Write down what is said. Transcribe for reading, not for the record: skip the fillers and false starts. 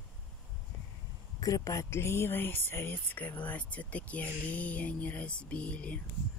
Кропотливой советской властью. Вот такие аллеи они разбили.